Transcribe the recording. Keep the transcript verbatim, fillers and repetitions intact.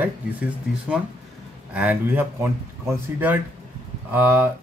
Right, this is this one, and we have con considered uh,